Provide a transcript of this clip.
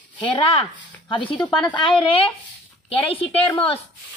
Hera, habis itu panas air e. Tiara isi termos.